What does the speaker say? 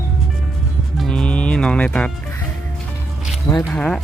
นี่น้องในตัด ไหว้พระ